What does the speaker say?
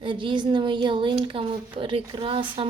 Різними ялинками, прикрасами.